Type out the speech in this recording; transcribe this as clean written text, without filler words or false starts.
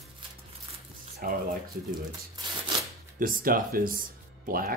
This is how I like to do it. This stuff is black.